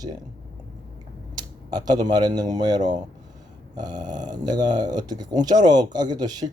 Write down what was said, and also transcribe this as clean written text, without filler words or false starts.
아까도 말했는 모양으로 내가 어떻게 공짜로 까기도 싫.